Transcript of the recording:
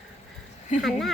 หันหน้า